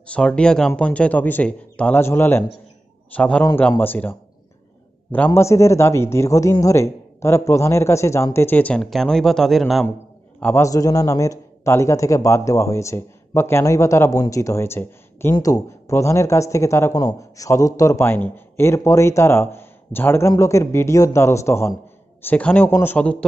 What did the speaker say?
সরডিহা গ্রাম পঞ্চায়েত অফিসে তালা ঝোলালেন সাধারণ গ্রামবাসীরা। গ্রামবাসীদের দাবি, দীর্ঘদিন ধরে তারা প্রধানের কাছে জানতে চেয়েছেন কেনই বা তাদের নাম আবাস যোজনা নামের তালিকা থেকে বাদ দেওয়া হয়েছে বা কেনই বা তারা বঞ্চিত হয়েছে, কিন্তু প্রধানের কাছ থেকে তারা কোনো সদুত্তর পায়নি। এরপরেই তারা ঝাড়গ্রাম ব্লকের বিডিওর দ্বারস্থ হন, সেখানেও কোনো সদুত্তর।